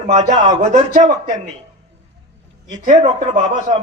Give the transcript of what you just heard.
माझ्या अगोदरच्या वक्त्यांनी इथे डॉक्टर बाबासाहेब.